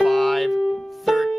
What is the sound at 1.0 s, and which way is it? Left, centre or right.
Music, centre.